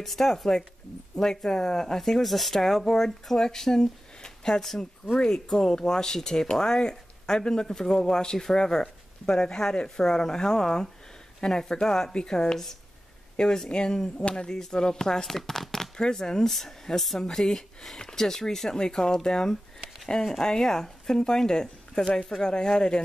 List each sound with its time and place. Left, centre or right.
0.0 s speech: centre; by 12.5 s left
13.7 s speech: centre
17.2 s speech: centre